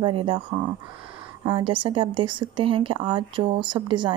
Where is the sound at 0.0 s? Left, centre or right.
Centre.